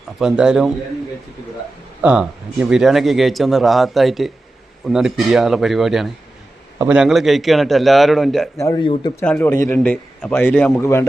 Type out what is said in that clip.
അപ്പോൾ എന്തായാലും ഇനി ബിരിയാണിയൊക്കെ കഴിച്ചൊന്ന് റാഹത്തായിട്ട് ഒന്നാണ്ട് പിരിയാനുള്ള പരിപാടിയാണ്. അപ്പോൾ ഞങ്ങൾ കഴിക്കുകയാണ് കേട്ടോ. എല്ലാവരോടും ഞാനൊരു യൂട്യൂബ് ചാനൽ തുടങ്ങിയിട്ടുണ്ട്. അപ്പോൾ അതിൽ നമുക്ക് വേണ്ട.